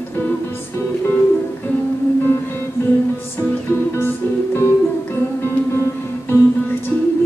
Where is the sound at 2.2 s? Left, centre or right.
Left.